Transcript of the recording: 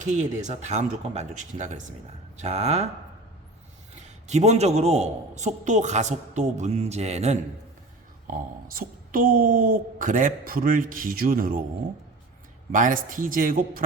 K에 대해서 다음 조건 만족시킨다 그랬습니다. 자, 기본적으로 속도 가속도 문제는 속도 그래프를 기준으로 마이너스 t제곱.